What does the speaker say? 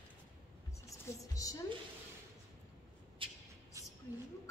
This position. Spring.